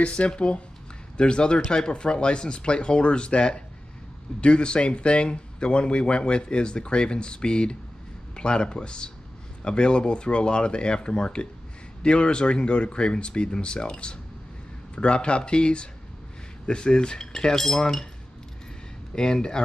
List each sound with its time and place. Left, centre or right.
0.0 s speech: left; by 18.0 s centre
19.1 s speech: centre